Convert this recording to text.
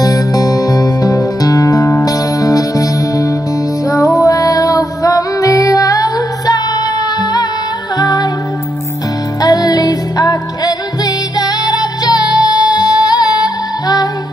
So well from the outside, at least I can say that I've tried.